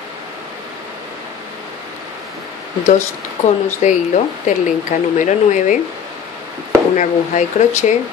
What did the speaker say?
Dos conos de hilo, terlenka número 9, una aguja de crochet,